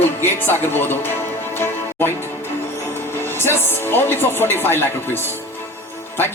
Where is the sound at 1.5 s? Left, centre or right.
Left.